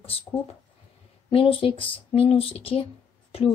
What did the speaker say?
X kub minus x minus 2 plus.